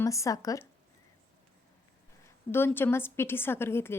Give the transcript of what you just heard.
साखर, 2 चमच पिठी साखर घेतली.